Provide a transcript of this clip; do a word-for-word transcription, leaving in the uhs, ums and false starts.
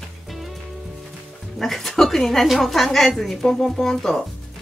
なんか特に何も考えずにポンポンポンと。